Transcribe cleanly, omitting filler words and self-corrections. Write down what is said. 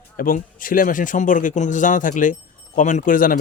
এবং সেলাই মেশিন সম্পর্কে কোনো কিছু জানা থাকলে কমেন্ট করে জানাবেন।